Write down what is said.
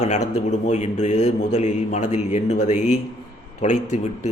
நடந்து விடுமோ என்று முதலில் மனதில் எண்ணுவதை தொலைத்துவிட்டு.